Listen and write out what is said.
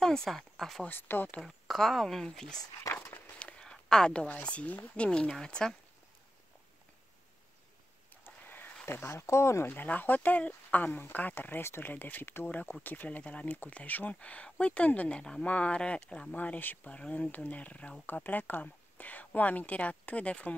Dansat. A fost totul ca un vis. A doua zi, dimineață, pe balconul de la hotel am mâncat resturile de friptură cu chiflele de la micul dejun, uitându-ne la mare și părându-ne rău că plecăm. O amintire atât de frumoasă.